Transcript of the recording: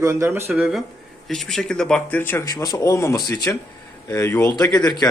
Gönderme sebebim hiçbir şekilde bakteri çakışması olmaması için. Yolda gelirken.